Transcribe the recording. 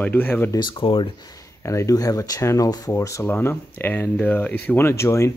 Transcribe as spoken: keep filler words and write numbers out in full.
I do have a Discord and I do have a channel for Solana, and uh, if you wanna join,